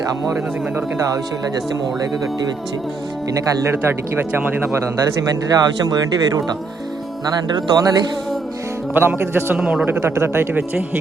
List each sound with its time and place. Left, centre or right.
3.3 s a man's voice: right
5.5 s speech: right
9.0 s a man's voice: right
9.6 s speech: centre
10.0 s a man's voice: right